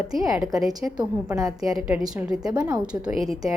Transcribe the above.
Add કરે છે. તો હું પણ અત્યારે ટ્રેડિશનલ રીતે બનાવું છું, તો એ રીતે.